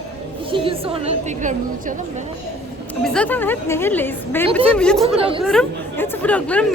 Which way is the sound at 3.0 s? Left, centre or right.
Centre.